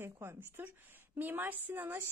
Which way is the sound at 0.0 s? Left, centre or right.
Right.